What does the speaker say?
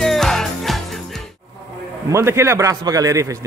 Manda aquele abraço pra galera aí, Fast.